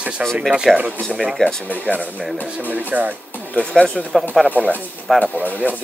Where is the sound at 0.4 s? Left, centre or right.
Centre.